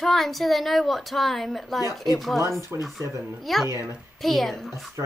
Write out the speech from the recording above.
Time, so they know what time, like, it was. It's 1:27 p.m. PM.